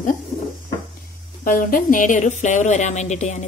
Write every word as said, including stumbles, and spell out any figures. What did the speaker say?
അപ്പോൾ അതുകൊണ്ട് നേരെ ഒരു ഫ്ലേവർ വരാൻ വേണ്ടിയിട്ട് ഞാൻ.